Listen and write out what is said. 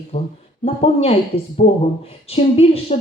Наповняйтесь Богом. Чим більше